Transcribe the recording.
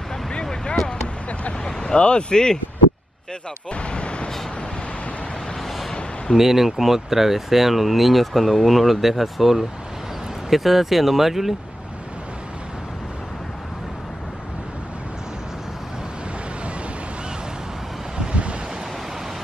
Oh, sí. Se zafó. Miren cómo travesean los niños cuando uno los deja solo. ¿Qué estás haciendo, Marjorie?